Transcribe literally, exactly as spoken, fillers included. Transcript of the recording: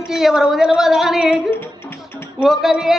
ఎవరు తెలియదా అని ఒకవేళ.